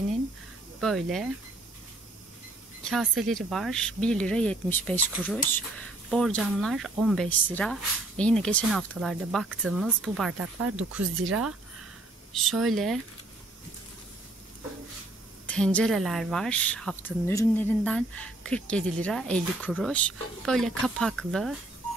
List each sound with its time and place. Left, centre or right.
0.7 s speech: centre
2.9 s speech: centre
11.1 s speech: right
12.4 s speech: centre
15.4 s speech: centre